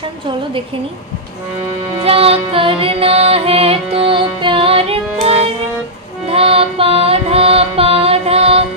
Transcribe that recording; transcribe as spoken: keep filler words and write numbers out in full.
চলো দেখে নি। যা করনা হ্যায় তো প্যার কর, ধা পা ধা পা ধা।